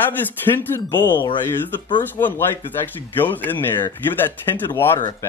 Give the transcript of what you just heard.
I have this tinted bowl right here. This is the first one like this actually goes in there to give it that tinted water effect.